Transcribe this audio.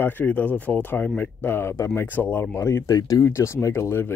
Actually does it full time, that makes a lot of money. They do just make a living.